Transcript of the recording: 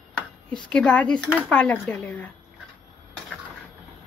इसके बाद इसमें पालक डलेगा।